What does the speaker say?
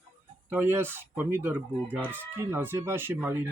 To jest pomidor bułgarski, nazywa się malina.